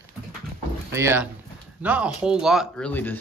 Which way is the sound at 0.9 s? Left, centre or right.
Centre.